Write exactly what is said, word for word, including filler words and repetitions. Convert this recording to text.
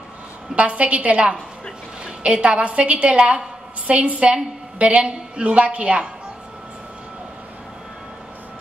Bazekitela. Eta bazekitela zein zen beren lubakia.